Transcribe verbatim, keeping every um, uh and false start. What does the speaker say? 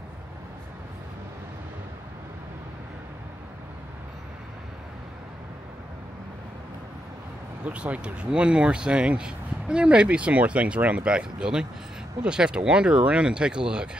Looks like there's one more thing, and there may be some more things around the back of the building. We'll just have to wander around and take a look.